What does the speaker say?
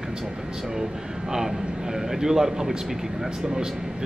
Consultant. So I do a lot of public speaking, and that's the most